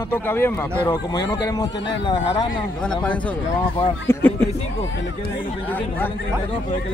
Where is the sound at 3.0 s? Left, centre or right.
Centre.